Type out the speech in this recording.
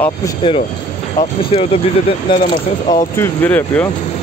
60 euro. 60 euro da bizde de nereden baksanız 600 lira yapıyor.